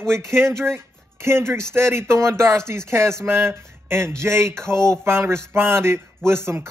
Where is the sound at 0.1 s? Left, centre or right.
Right.